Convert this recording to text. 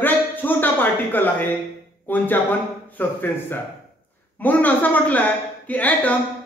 सगळ्यात छोटा पार्टिकल आहे कोणत्या पण सबस्टन्सचा. म्हणून असं म्हटलंय की ॲटम.